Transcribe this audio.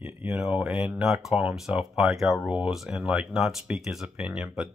You know, and not call himself Pi Guy Rules and like not speak his opinion, but